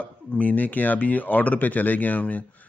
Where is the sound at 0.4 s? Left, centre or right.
Left.